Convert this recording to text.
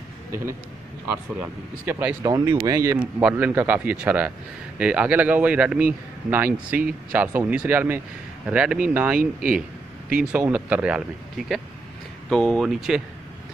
देख लें 800 रियाल में। इसके प्राइस डाउन नहीं हुए हैं, ये मॉडल इनका काफ़ी अच्छा रहा है। आगे लगा हुआ है Redmi 9C 419 रियाल में, Redmi 9A 369 रियाल में, ठीक है। तो नीचे।